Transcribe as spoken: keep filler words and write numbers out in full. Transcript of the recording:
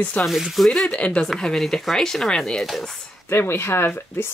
This time it's glittered and doesn't have any decoration around the edges. Then we have this.